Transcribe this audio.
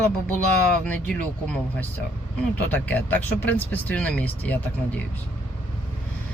Бо була в неділю у кума в гостях. Ну, то таке. Так що, в принципі, стою на місці, я так надіюсь.